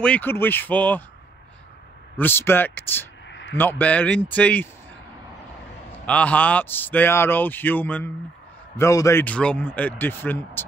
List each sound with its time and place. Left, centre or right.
0.0 s a man's voice: centre
2.1 s a man's voice: centre
3.3 s a sound: left
3.5 s a man's voice: centre
6.0 s a man's voice: centre